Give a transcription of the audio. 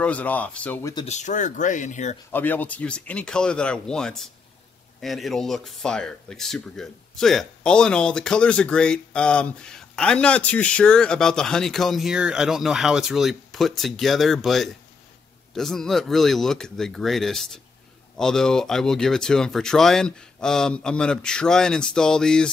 Throws it off. So with the Detroyer Gray in here, I'll be able to use any color that I want and it'll look fire, like super good. So yeah, all in all, the colors are great. I'm not too sure about the honeycomb here. I don't know how it's really put together, but it doesn't really look the greatest. Although I will give it to him for trying. I'm gonna try and install these.